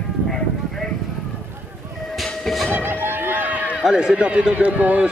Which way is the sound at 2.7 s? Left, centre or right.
Right.